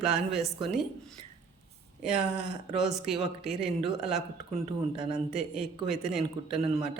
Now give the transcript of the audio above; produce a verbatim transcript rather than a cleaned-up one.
Plan వేసుకొని రోజుకి ఒకటి రెండు అలా కుట్టుకుంటూ ఉంటాను అంతే. ఎక్కువైతే నేను కుట్టాను అనమాట.